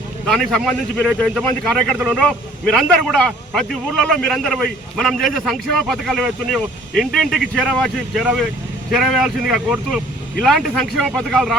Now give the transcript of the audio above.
దానికి సంబంధించి మీరైతే ఎంతమంది కార్యకర్తలు ఉన్నారో మీరందరూ కూడా ప్రతి ఊర్లలో మీరందరూ పోయి మనం చేసే సంక్షేమ పథకాలు ఏవైతున్నాయో ఇంటింటికి చేరవేయాల్సిందిగా కోరుతూ, ఇలాంటి సంక్షేమ పథకాలు.